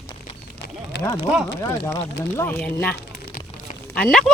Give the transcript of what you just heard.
Ayan, oh. Ayan, daragdan lang. Ayan na. Anak,